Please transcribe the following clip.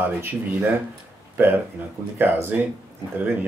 Civile per, in alcuni casi, intervenire.